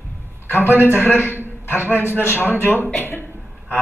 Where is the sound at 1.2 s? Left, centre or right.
Right.